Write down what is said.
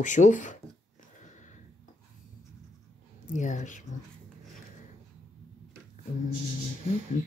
Busiów. Jarzmo.